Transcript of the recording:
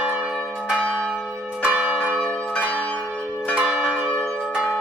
(no speech)